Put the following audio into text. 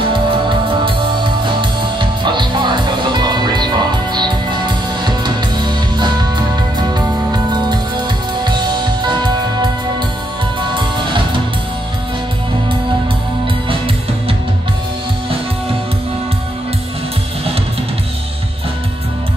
A spark of the love response.